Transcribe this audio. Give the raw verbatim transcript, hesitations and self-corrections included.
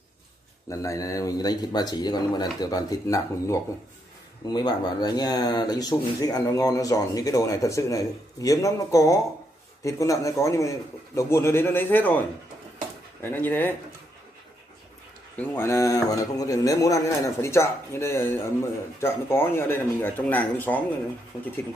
Lần này, này mình đánh thịt ba chỉ, còn mà là toàn thịt nạc mình luộc thôi. Mấy bạn bảo đánh đánh sụn chứ ăn nó ngon nó giòn, như cái đồ này thật sự này hiếm lắm, nó có thịt con lợn nó có nhưng mà đầu buồn nó đến nó lấy hết rồi. Đấy, nó như thế chứ không phải là bảo là không có tiền. Nếu muốn ăn cái này là phải đi chợ, nhưng đây là chợ mới có, nhưng ở đây là mình ở trong làng trong xóm nó chỉ thịt.